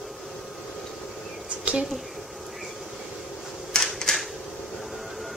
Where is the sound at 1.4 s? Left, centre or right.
Right.